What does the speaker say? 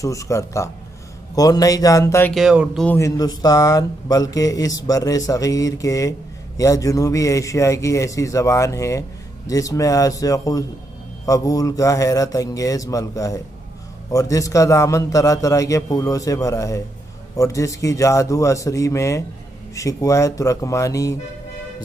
महसूस करता। कौन नहीं जानता कि उर्दू हिंदुस्तान बल्कि इस बर्रे सग़ीर के या जनूबी एशिया की ऐसी ज़बान है जिसमें क़बूल का हैरत अंगेज़ मलका है और जिसका दामन तरह तरह के फूलों से भरा है और जिसकी जादू असरी में शिकवा तुर्कमानी।